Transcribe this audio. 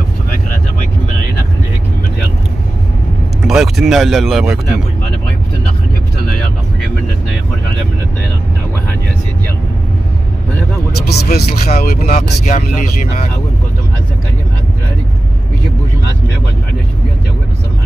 بغى يكمل علينا خليه يكمل يلا. بغا يقتلنا؟ لا لا بغا يقتلنا. أنا بغا يقتلنا خليه يقتلنا يلا، خليه منتنا يخرج على منتنا يلا، دعوة هانيه يا سيدي يلا. أنا كنقول تبصبيص الخاوي بناقص كاع من اللي يجي معاك. خاوي نقول مع زكريا مع الدراري يجيبوا جمعة ما يقعد معنا شوية تا هو يقصر.